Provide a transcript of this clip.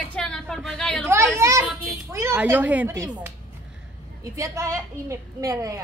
Echaron el polvo de gallo los Yo ayer fui donde mi primo y fui a traer y me regaló.